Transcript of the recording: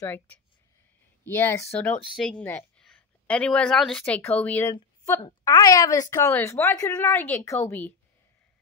Yes, so don't sing that. Anyways, I'll just take Kobe then. I have his colors. Why couldn't I get Kobe?